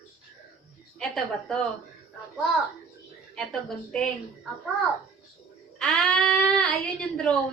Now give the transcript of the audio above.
Eto ba to? Opo. Eto gunting. Opo. Ah, ayun yung drawing.